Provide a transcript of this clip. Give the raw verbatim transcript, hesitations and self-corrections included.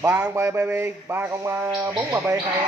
Ba ba B B ba không bốn ba B hai.